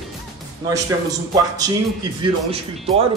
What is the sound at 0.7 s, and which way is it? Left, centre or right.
Speech, centre.